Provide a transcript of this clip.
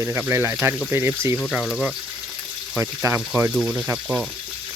นะครับ หลาย ๆ ท่านก็เป็น FC พวกเราแล้วก็ คอยติดตามคอยดูนะครับ ก็